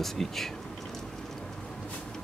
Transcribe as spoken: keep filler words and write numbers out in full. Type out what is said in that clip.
Each.